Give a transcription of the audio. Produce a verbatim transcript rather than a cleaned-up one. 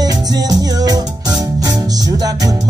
You. Should I put